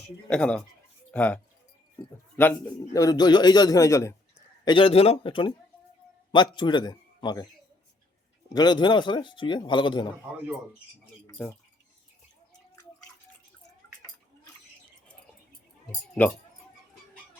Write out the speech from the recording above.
এখানে দাও। হ্যাঁ, এই জলে ধুয়ে নাও, এই জলে ধুয়ে নাও একটুখানি। মা, চুড়িটা দে মাকে। জলে ধুয়ে নাও, আসলে চুইয়ে ভালো করে ধুয়ে নাও। ভালো জল। হ্যাঁ। দাও।